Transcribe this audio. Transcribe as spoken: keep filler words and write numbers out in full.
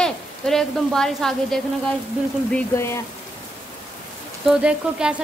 फिर एकदम बारिश आ गई, देखना गाइस बिल्कुल भीग गए हैं। तो देखो कैसा।